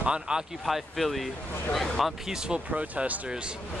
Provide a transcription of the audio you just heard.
On Occupy Philly, on peaceful protesters.